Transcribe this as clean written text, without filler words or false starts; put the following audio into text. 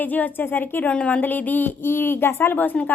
KG వచ్చేసరికి 200. ఇది ఈ గసాలు పోసిన.